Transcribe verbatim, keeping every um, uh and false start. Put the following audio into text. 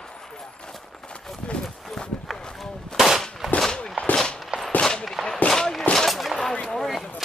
Yeah. I was doing a fuel myself home from a healing ceremony. Somebody hit me. Oh, you're like three quarters of a.